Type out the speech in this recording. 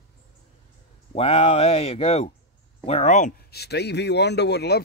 Wow, there you go. We're on. Stevie Wonder would love